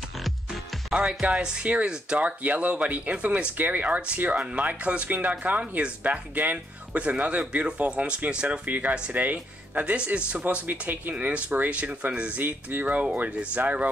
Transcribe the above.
Alright guys, here is Dark Yellow by the infamous Gary Arts here on mycolorscreen.com. He is back again with another beautiful home screen setup for you guys today. Now this is supposed to be taking an inspiration from the Z3 or the Zyro.